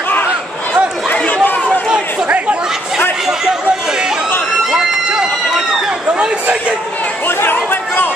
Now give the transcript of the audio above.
Hey, watch jump, watch jump. Don't let him sink it.